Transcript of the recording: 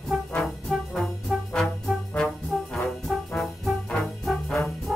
(no speech)